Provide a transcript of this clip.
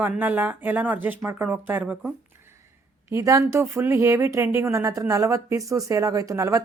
ಅನ್ನಲ್ಲ, ಎಲ್ಲನೂ ಅಡ್ಜಸ್ಟ್ ಮಾಡ್ಕೊಂಡು ಹೋಗ್ತಾ ಇರಬೇಕು. ಇದಂತೂ full heavy trending. ನನ್ನ ಹತ್ರ 40 ಪೀಸು ಸೇಲ್ ಆಗೋಯ್ತು. 40.